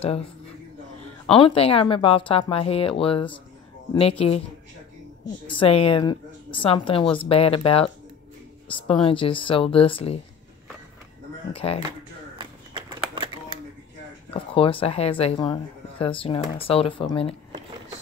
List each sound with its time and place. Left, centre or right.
1.3 s speech: left
5.5 s speech: left
11.5 s speech: left
12.4 s a sound: centre
14.3 s speech: left